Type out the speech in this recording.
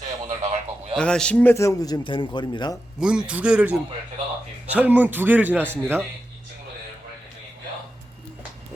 문을 나갈 거고요. 약 한 10m 정도 지금 되는 거리입니다. 문 두 개를 지금 건물 계단 앞입니다. 철문 두 개를 지났습니다. 2층으로 내려갈 예정이고요.